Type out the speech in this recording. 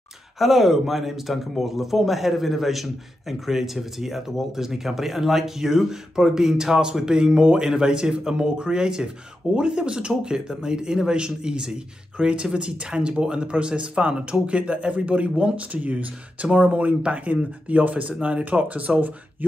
Hello, my name's Duncan Wardle, the former head of innovation and creativity at the Walt Disney Company, and like you, probably being tasked with being more innovative and more creative. Well, what if there was a toolkit that made innovation easy, creativity tangible, and the process fun? A toolkit that everybody wants to use tomorrow morning back in the office at 9 o'clock to solve